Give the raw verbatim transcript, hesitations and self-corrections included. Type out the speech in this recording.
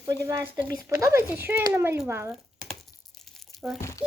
Сподіваюсь, тобі сподобається, що я намалювала. Ось.